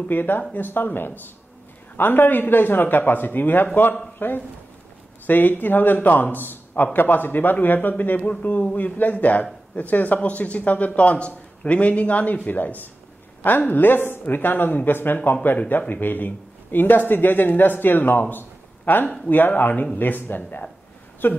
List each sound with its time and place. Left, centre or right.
0.1 s a man's voice: left